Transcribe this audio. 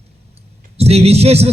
Shri Visweswara.